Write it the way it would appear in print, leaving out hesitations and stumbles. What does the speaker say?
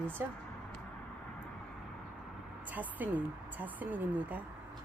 이죠? 자스민입니다.